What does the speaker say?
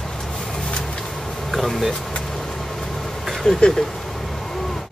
顔面。